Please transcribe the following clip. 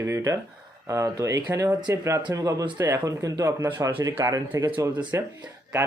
তো এখানে হচ্ছে প্রাথমিক অবস্থায় এখন কিন্তু আপনার সরাসরি কারেন্ট থেকে চলতেছে।